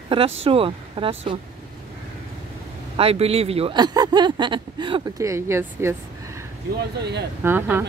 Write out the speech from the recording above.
Хорошо, хорошо. I believe you. Okay, yes. You also here. Ага.